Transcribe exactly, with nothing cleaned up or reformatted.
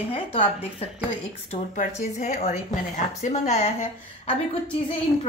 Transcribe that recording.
है। तो आप देख सकते हो एक स्टोर परचेज है और एक मैंने ऐप से मंगाया है। अभी कुछ चीज़ें इन।